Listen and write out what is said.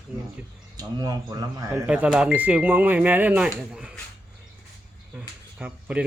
มะม่วงผลไม้ คันไปตลาดนี่ซื้อมะม่วงมาให้แม่ได้หน่อย ครับประเด็น